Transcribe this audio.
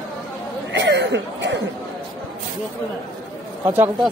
Канча кылдыңыз?